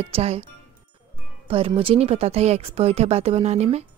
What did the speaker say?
बच्चा है, पर मुझे नहीं पता था ये एक्सपर्ट है बातें बनाने में।